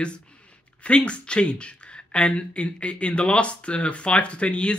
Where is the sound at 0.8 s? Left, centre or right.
Left.